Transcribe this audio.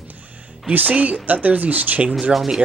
You see that there's these chains around the